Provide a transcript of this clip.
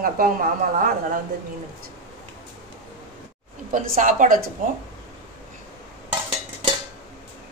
எங்கள் அப்பா அவங்க மாமாலாம், அதனால வந்து மீன் வச்சு இப்போ வந்து சாப்பாடு வச்சுப்போம்.